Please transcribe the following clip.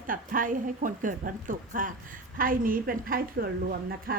ตัดไพ่ให้คนเกิดวันศุกร์ค่ะ ไพ่นี้เป็นไพ่ส่วนรวมนะคะ